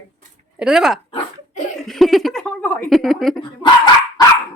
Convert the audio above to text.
এটা দেবা? আমার ভয়।